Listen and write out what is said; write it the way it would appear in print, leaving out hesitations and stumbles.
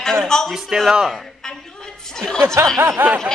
I would always You still are. I'm not still tiny.